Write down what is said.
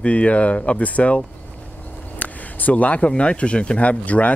the cell. So lack of nitrogen can have drastic